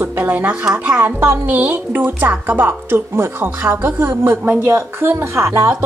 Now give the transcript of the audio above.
ๆไปเลยนะคะ แถมตอนนี้ดูจากกระบอกจุดหมึกของเขาก็คือหมึกมันเยอะขึ้นค่ะ แล้ว